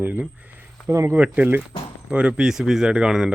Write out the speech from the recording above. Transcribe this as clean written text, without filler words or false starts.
ഇപ്പോൾ നമുക്ക് വെട്ടല് ഓരോ പീസ് പീസായിട്ട് കാണുന്നുണ്ട്.